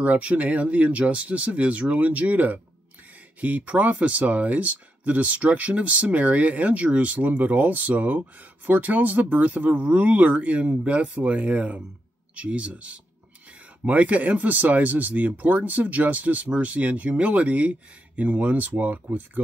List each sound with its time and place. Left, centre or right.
0.0 s speech: right